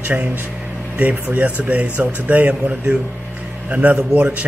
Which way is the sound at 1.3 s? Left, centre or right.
Right.